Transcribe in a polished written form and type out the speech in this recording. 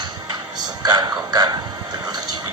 ประสบการณ์ของการเป็นรถจิตวิ